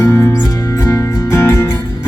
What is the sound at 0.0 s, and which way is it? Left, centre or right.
Music, left.